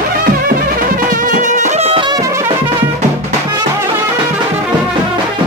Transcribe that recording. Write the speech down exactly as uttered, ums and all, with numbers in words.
(no speech)